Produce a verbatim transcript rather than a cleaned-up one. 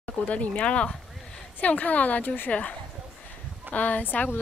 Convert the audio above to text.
谷的里面了。现在我看到的就是，呃，峡谷的。